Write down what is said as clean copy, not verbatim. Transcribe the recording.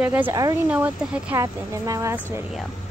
You guys already know what the heck happened in my last video.